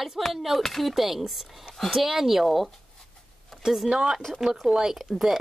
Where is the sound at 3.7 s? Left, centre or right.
Centre.